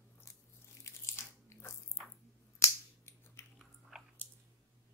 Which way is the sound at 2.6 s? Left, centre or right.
Left.